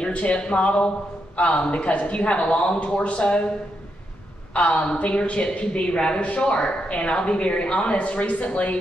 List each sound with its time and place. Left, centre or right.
0.1 s a man's voice: left
4.6 s speech: left